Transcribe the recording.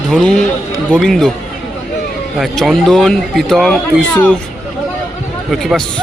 Dhanu, Govinda, Chandan, Pritam, Yusuf, goalkeeper.